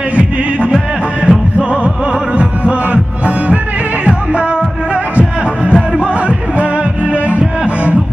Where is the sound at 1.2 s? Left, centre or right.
Centre.